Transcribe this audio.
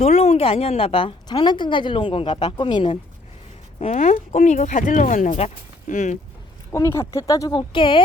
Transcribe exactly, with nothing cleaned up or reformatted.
놀러 온 게 아니었나 봐. 장난감 가지러 온 건가 봐, 꼬미는. 응? 꼬미 이거 가지러 왔나 봐. 응. 꼬미 가, 데려다 주고 올게.